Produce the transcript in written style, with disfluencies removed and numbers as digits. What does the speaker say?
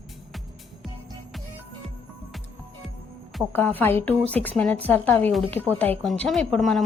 ఒక 5 to 6 minutes తర్వాత అవి ఉడికిపోతాయి కొంచెం. ఇప్పుడు మనం